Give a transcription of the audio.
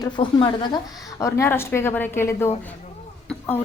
Phone ಮಾಡಿದಾಗ ಅವ್ರನ್ನ ಯಾರು ಅಷ್ಟು ಬೇಗ ಬರೋಕ್ಕೆ ಕೇಳಿದ್ದು? ಅವ್ರು.